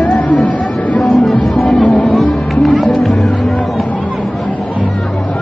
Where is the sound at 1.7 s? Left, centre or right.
Centre.